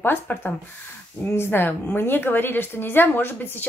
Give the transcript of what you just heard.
Паспортом. Не знаю, мне говорили, что нельзя, может быть, сейчас.